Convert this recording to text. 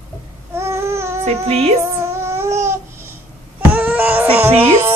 Say please. Say please.